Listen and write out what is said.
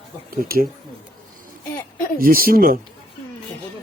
Peki. Yeşil mi?